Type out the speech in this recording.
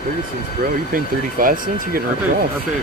30 cents, bro. Are you paying 35 cents? You're getting ripped off. I pay.